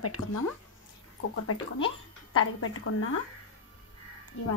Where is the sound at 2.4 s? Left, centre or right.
Left.